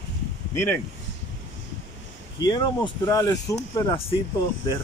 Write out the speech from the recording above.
Miren, quiero mostrarles un pedacito de